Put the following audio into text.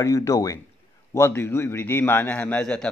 Are you doing? What do you do every day معناها ماذا.